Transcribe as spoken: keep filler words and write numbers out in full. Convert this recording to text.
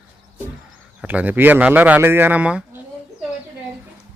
అట్లా అని చెప్పి ఇవాళ నల్ల రాలేదు కానమ్మా.